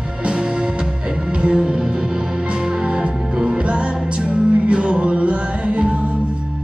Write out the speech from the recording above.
And you go back to your life.